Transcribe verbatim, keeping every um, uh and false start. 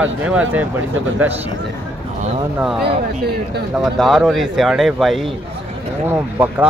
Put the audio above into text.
हाजमे वास्ते बड़ी जबरदस्त चीज़ है। हाँ ना, लवादार होरी सियाने भाई। हून बकरा।